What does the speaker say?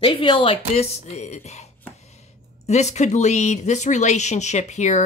They feel like this could lead, this relationship here.